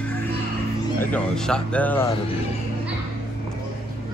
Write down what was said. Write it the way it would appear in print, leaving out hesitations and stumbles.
That gonna shock the hell out of me.